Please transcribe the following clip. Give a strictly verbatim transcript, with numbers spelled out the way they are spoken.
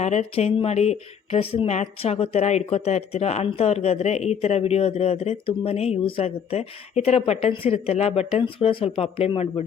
ಯಾರ್ಯಾರು ಚೇಂಜ್ ಮಾಡಿ ಡ್ರೆಸ್ಸಿಗೆ ಮ್ಯಾಚ್ ಆಗೋ ಥರ ಇಟ್ಕೋತಾ ಇರ್ತೀರೋ ಅಂಥವ್ರಿಗಾದರೆ ಈ ಥರ ವಿಡಿಯೋ ಆದರೆ ತುಂಬಾ ಯೂಸ್ ಆಗುತ್ತೆ. ಈ ಥರ ಬಟನ್ಸ್ ಇರುತ್ತಲ್ಲ, ಬಟನ್ಸ್ ಕೂಡ ಸ್ವಲ್ಪ ಅಪ್ಲೈ ಮಾಡಿಬಿಡಿ.